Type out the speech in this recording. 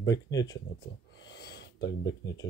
Bekniecie, no to tak bekniecie.